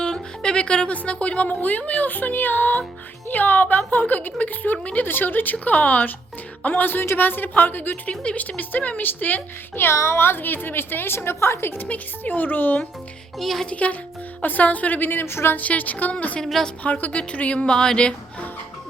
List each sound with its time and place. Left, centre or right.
0.0 s music: left
0.9 s a woman's voice: left
5.0 s speech: left
7.0 s a woman's voice: left
8.4 s speech: left
9.7 s a woman's voice: left
12.2 s speech: left
13.4 s speech: centre
13.7 s a woman's voice: left
15.2 s speech: left
15.5 s a woman's voice: left
17.7 s a sound: centre